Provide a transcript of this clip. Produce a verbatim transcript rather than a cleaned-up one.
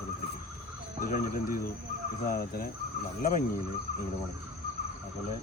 പിടിക്കും. ഇത് കഴിഞ്ഞിട്ട് എന്ത് ചെയ്തു? ഈ സാധനത്തിനെ നല്ല ഭംഗിയിൽ ഇങ്ങനെ മടക്കി. അതുപോലെ.